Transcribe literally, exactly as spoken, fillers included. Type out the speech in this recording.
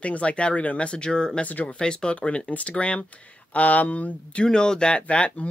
Things like that, or even a messenger message over Facebook or even Instagram. Um, do know that that